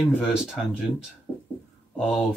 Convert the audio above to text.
Inverse tangent of